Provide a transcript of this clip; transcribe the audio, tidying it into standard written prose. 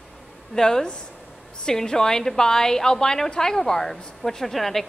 Those soon joined by albino tiger barbs, which are genetic